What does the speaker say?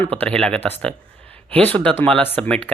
पत्र हे लागत असतं. हे सुद्धा तुम्हाला सबमिट.